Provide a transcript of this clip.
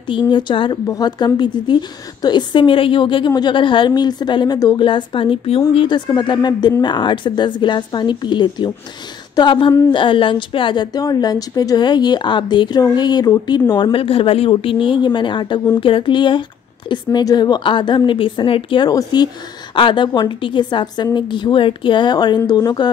3 या 4, बहुत कम पीती थी। तो इससे मेरा ये हो गया कि मुझे अगर हर मील से पहले मैं 2 गिलास पानी पीऊँगी तो इसका मतलब मैं दिन में 8 से 10 गिलास पानी पी लेती हूँ। तो अब हम लंच पे आ जाते हैं और लंच पे जो है ये आप देख रहे होंगे ये रोटी नॉर्मल घर वाली रोटी नहीं है, ये मैंने आटा गूंद के रख लिया है। इसमें जो है वो आधा हमने बेसन ऐड किया और उसी आधा क्वांटिटी के हिसाब से हमने गेहूँ ऐड किया है और इन दोनों का।